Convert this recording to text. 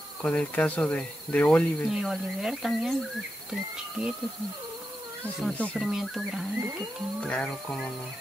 Con el caso de Oliver. Y Oliver también, chiquito, es un sufrimiento grande que tiene. Claro, cómo no.